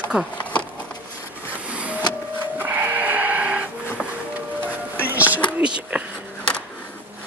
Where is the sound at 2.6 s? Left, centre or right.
Right.